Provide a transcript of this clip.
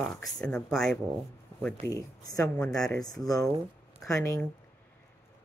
Fox in the Bible would be someone that is low, cunning.